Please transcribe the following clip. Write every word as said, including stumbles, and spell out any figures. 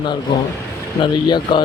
இருக்கும். நிறையா கார்.